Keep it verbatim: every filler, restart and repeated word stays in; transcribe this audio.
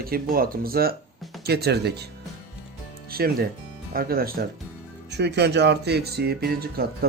Bu hatımıza getirdik. Şimdi arkadaşlar, şu ilk önce artı eksiği birinci katta.